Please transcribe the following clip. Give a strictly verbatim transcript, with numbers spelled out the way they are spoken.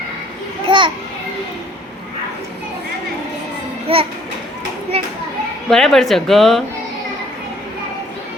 ઘ. ઘ. બરાબર છે, ઘ.